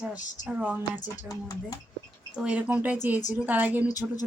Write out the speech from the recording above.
রং আছে এটার মধ্যে। তো এরকমটাই চেয়েছিল। তার আগে এমনি ছোটো ছোটো।